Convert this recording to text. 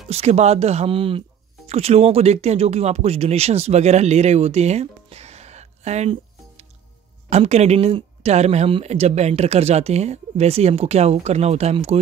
उसके बाद हम कुछ लोगों को देखते हैं जो कि वहाँ पर कुछ डोनेशंस वगैरह ले रहे होते हैं। एंड हम कैनेडियन टायर में हम जब एंटर कर जाते हैं, वैसे ही हमको क्या करना होता है, हमको।